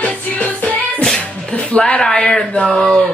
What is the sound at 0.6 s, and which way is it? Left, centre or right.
Music, left.